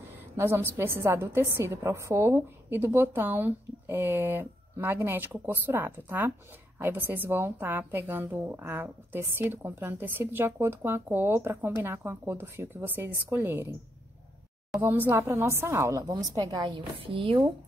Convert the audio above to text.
Nós vamos precisar do tecido para o forro e do botão magnético costurável, tá? Aí, vocês vão tá pegando o tecido, comprando tecido de acordo com a cor, pra combinar com a cor do fio que vocês escolherem. Então, vamos lá pra nossa aula. Vamos pegar aí o fio.